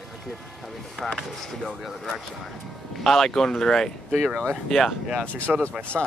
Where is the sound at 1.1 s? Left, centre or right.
Centre.